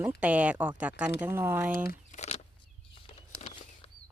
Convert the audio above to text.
มันแตกออกจากกันจักหน่อย